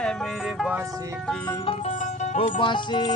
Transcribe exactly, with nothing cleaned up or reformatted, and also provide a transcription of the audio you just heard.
শ্যামের বাঁশিটি, ও বাঁশি।